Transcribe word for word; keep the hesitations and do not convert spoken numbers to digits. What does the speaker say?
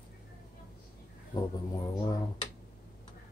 A little bit more oil.